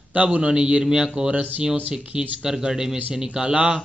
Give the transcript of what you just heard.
तब उन्होंने यिर्मयाह को रस्सियों से खींचकर गड्ढे में से निकाला।